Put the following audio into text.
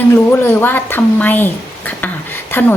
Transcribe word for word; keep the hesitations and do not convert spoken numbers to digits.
ยังรู้เลยว่าทำไม ถนน